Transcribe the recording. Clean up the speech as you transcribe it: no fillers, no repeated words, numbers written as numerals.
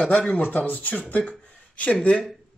Kadar yumurtamızı çırptık. Şimdi